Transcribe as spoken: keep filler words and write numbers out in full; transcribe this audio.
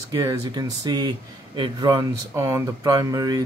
Gear. As you can see, it runs on the primary.